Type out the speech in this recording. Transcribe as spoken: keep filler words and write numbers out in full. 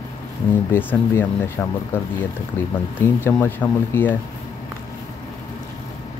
बेसन भी हमने शामिल कर दिया, तकरीबन तीन चम्मच शामिल किया है।